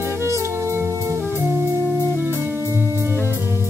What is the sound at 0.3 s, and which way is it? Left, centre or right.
Music, right.